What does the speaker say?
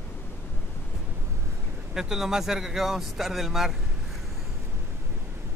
Esto es lo más cerca que vamos a estar del mar.